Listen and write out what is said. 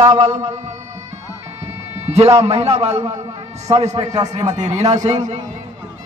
बल जिला महिला बल सब इंस्पेक्टर श्रीमती रीना सिंह।